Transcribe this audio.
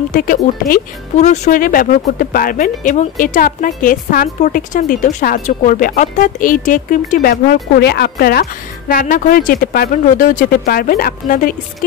থেকে উঠেই পুরো শরীরে ব্যবহার করতে পারবেন এবং এটা আপনাকে সান প্রোটেকশন দিতেও সাহায্য করবে। অর্থাৎ এই ডে ক্রিমটি ব্যবহার করে আপনারা রান্নাঘরে যেতে পারবেন, রোদেও যেতে পারবেন, আপনাদের স্কিন।